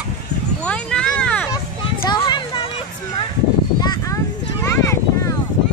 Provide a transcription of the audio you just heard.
Why not? Tell him that it's my, that I'm doing it now.